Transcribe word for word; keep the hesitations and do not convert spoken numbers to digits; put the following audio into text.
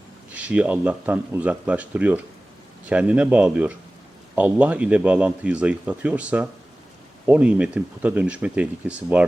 Kişiyi Allah'tan uzaklaştırıyor, kendine bağlıyor, Allah ile bağlantıyı zayıflatıyorsa o nimetin puta dönüşme tehlikesi vardır.